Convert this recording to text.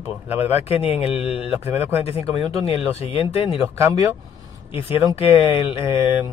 La verdad es que ni en los primeros 45 minutos, ni en los siguientes, ni los cambios hicieron que